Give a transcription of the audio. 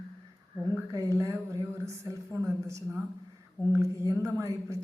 உங்கள் கையில் ஒரே ஒரு செல்ஃபோன் இருந்துச்சுன்னா உங்களுக்கு எந்த மாதிரி.